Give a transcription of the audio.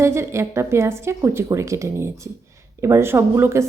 সাইজের একটা পেঁয়াজকে কুচি করে কেটে নিয়েছি। এবারে সবগুলোকে